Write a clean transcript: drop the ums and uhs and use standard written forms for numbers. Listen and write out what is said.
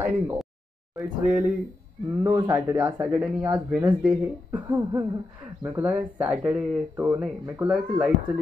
Signing off. It's really no Saturday. आज Saturday नहीं, आज वेडनेसडे है। मेरे को लगा सैटरडे तो नहीं, मेरे को लगा कि लाइट चली।